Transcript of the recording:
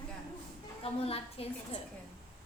กมลรัตน์เคนสเถอะ